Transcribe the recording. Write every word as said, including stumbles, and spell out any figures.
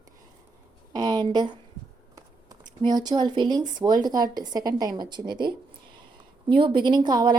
And mutual feelings, World card second time వచ్చింది ఇది. New beginning కావాలని.